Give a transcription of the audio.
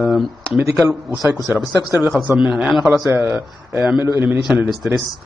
Medical و psychotherapy. ال psychotherapy دي خلصان منها يعني خلاص، اعملوا elimination لل stress.